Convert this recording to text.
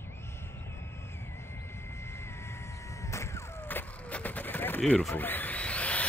Beautiful.